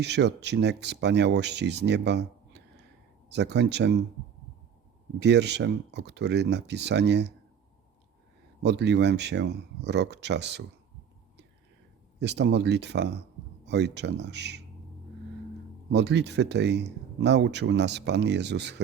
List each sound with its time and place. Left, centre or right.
0.0 s speech: right
5.2 s speech: right
8.6 s speech: right
12.2 s speech: right
15.9 s speech: right